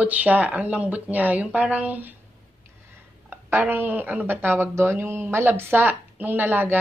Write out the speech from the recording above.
Siya, ang lambot niya, yung parang ano ba tawag doon, yung malabsa nung nalaga.